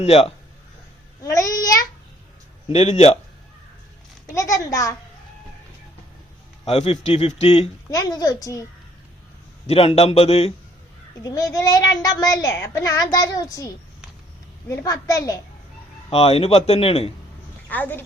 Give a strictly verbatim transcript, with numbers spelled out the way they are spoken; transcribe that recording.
ഇല്ല. നിങ്ങളില്ല? എന്റെ ഇല്ല. പിന്നെ ഇതെന്താ? അത് ഫിഫ്റ്റി ഫിഫ്റ്റി. ഞാൻ എന്താ ചോദിച്ചു? ഇത് രണ്ടമ്പത്. ഇതിമേ ഇതിലെ രണ്ടമ്മല്ലേ? അപ്പൊ ഞാൻ എന്താ ചോദിച്ചു? ഇതില് പത്തല്ലേ? ആ, അതിന് പത്ത് തന്നെയാണ്. അതൊരു.